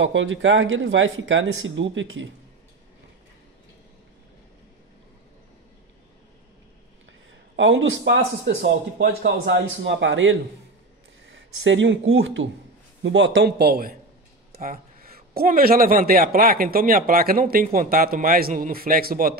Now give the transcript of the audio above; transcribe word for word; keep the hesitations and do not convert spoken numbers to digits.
Protocolo de carga, ele vai ficar nesse loop aqui. Ó, um dos passos, pessoal, que pode causar isso no aparelho seria um curto no botão power, tá? Como eu já levantei a placa, então minha placa não tem contato mais no, no flex do botão.